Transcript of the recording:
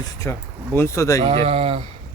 좋죠. 몬스터다 이게. 아.